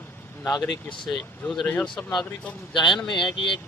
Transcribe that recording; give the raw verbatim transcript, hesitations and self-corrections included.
नागरिक इससे जूझ रहे हैं और सब नागरिकों जहन में है कि एक।